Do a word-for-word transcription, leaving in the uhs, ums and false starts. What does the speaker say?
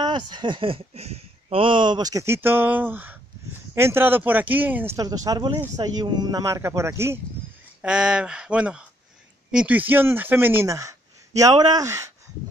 Oh, bosquecito. He entrado por aquí, en estos dos árboles, hay una marca por aquí. Eh, bueno, intuición femenina. Y ahora.